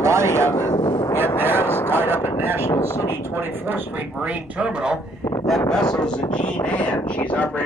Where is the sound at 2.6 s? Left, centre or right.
Left.